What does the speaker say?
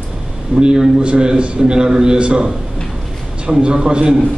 우리 연구소의 세미나를 위해서 참석하신.